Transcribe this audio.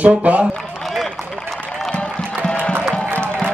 Čopa.